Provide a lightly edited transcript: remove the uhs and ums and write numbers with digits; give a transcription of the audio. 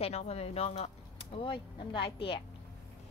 แต่เนาะพ่อแม่พี่น้องเนาะ โอ้ย น้ำลายแตก